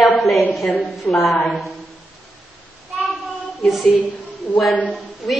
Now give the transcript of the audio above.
Airplane can fly. You see, when we